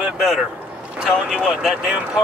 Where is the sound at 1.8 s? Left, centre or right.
Centre.